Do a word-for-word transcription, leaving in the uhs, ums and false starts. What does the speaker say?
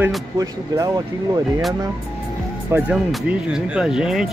No Posto Grau aqui em Lorena, fazendo um videozinho pra gente.